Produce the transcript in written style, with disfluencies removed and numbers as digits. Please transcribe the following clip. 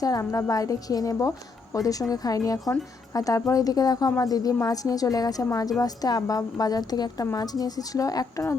আর আমরা বাইরে খেয়ে নেব, ওদের সঙ্গে খাইনি এখন। আর তারপর এদিকে দেখো আমার দিদি মাছ নিয়ে চলে গেছে মাছ বাছতে। আব্বা বাজার থেকে একটা মাছ নিয়ে এসেছিলো, একটা না।